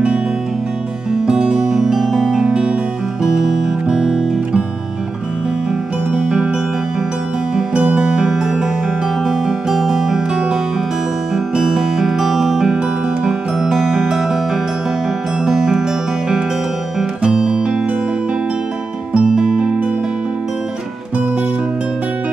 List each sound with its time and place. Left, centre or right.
1.2 s music: centre
3.2 s music: centre
6.2 s music: right
7.7 s music: right
12.7 s music: right
13.3 s music: centre
15.4 s music: centre
17.2 s music: centre
19.1 s music: centre